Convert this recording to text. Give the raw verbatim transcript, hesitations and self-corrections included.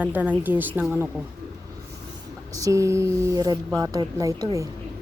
Ganda ng jeans ng ano ko. Si Red Butterfly to eh.